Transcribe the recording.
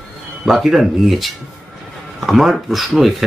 বাকিরা নিয়েছে। আমার প্রশ্ন এখানে।